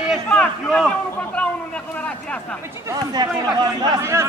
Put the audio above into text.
Pas, nu merge 1 contra 1 în aglomerația asta. Lasă-i acolo, lasă-i.